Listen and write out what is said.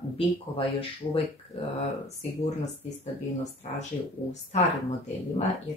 Bikova još uvek sigurnost i stabilnost traži u starim modelima, jer